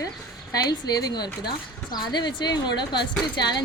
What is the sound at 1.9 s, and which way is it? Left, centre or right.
Speech, left.